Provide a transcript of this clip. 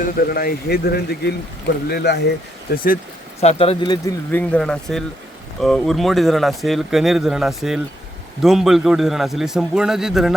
धरण आहे, हे धरण देखील भरलेलं आहे. तसेच सातारा जिल्ह्यातील विंग धरण असेल, उरमोडी धरण असेल, कनेर धरण असेल, धोम बलकवडी धरण असेल, हे संपूर्ण जे धरण.